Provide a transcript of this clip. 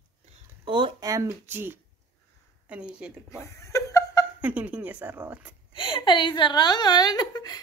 OMG፣ እኔ ይዤ ልግባ። እኔ ነኝ የሰራሁት። እኔ የሰራሁት ማለት ነው።